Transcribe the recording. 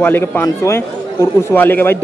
वाले के 500 हैं और उस वाले के भाई।